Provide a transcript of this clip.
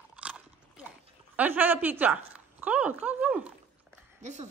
Let's try the pizza. Go, go, go. This is.